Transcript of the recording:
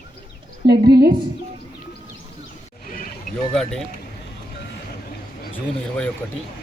Leg release. Yoga day June 21.